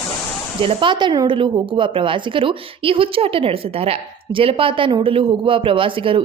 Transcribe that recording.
ಜಲಪಾತ ನೋಡಲು ಹೋಗುವ ಪ್ರವಾಸಿಗರು ಈ ಹುಚ್ಚಾಟ ನಡೆಸಿದ್ದಾರೆ. ಜಲಪಾತ ನೋಡಲು ಹೋಗುವ ಪ್ರವಾಸಿಗರು.